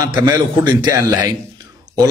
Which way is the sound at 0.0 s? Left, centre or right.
Centre.